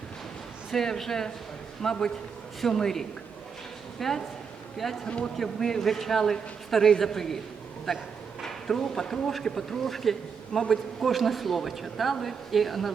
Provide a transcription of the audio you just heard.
Це вже, мабуть, сьомий рік. 5 років ми вивчали Старий Заповіт. Так, потрошки, потрошки, мабуть, кожне слово читали і.